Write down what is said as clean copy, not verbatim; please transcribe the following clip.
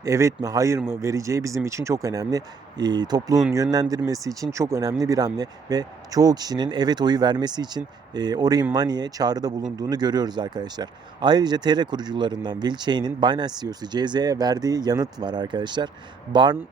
Evet mi hayır mı vereceği bizim için çok önemli. Topluluğun yönlendirmesi için çok önemli bir hamle ve çoğu kişinin evet oyu vermesi için Orion Money'e çağrıda bulunduğunu görüyoruz arkadaşlar. Ayrıca Terra kurucularından Will Chain'in Binance CEO'su CZ'ye verdiği yanıt var arkadaşlar. Barn.